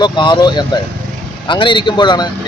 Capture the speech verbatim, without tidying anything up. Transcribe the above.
കാറോ എന്തായാലും. അങ്ങനെ ഇരിക്കുമ്പോഴാണ്.